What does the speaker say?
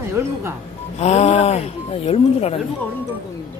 열무가. 아, 나 열무인 줄 알았네. 열무가 얼음동동인데.